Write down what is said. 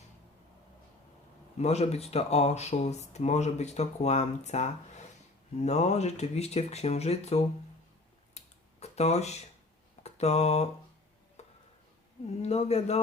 Może być to oszust, może być to kłamca. No, rzeczywiście w księżycu ktoś, kto, no wiadomo,